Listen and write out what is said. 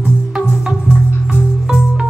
(no speech)